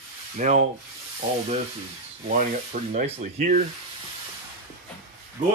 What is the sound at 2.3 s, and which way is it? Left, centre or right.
Rub, right.